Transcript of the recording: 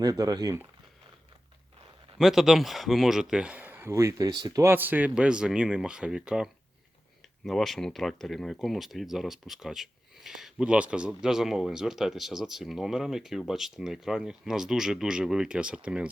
Недорогим методом ви можете вийти із ситуації без заміни маховика на вашому тракторі, на якому стоїть зараз пускач. Будь ласка, для замовлень звертайтеся за цим номером, який ви бачите на екрані. У нас дуже-дуже великий асортимент.